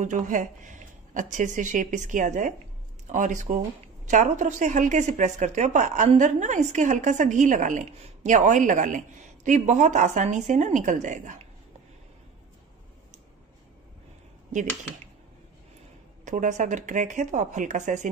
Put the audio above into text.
जो है अच्छे से शेप इसकी आ जाए। और इसको चारों तरफ से हल्के से प्रेस करते हो, आप अंदर ना इसके हल्का सा घी लगा लें या ऑयल लगा लें तो ये बहुत आसानी से ना निकल जाएगा। ये देखिए, थोड़ा सा अगर क्रैक है तो आप हल्का सा ऐसे।